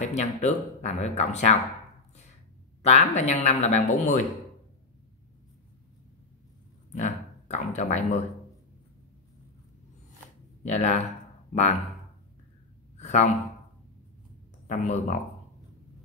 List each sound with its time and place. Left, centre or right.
0.0 s speech: left
2.8 s speech: left
7.0 s speech: left
10.6 s speech: left
13.0 s a sound: left
14.7 s speech: left